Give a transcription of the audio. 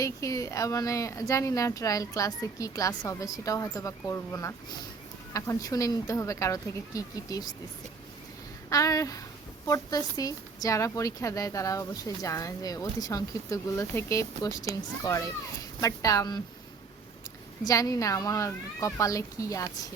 দেখি, মানে জানি না ট্রায়াল ক্লাসে কি ক্লাস হবে, সেটাও হয়তো বা করবো না। এখন শুনে নিতে হবে কারো থেকে কি কি টিপস দিচ্ছে। আর পড়তেছি, যারা পরীক্ষা দেয় তারা অবশ্যই জানে যে অতি সংক্ষিপ্তগুলো থেকেই কোশ্চেন্স করে, বাট জানি না আমার কপালে কি আছে।